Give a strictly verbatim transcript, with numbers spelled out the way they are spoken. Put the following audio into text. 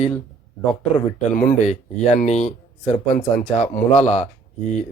Doctor Vitthal Munde यांनी सरपंचांच्या मुलाला ही.